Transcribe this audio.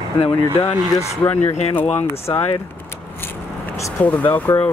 And then when you're done, you just run your hand along the side. Just pull the Velcro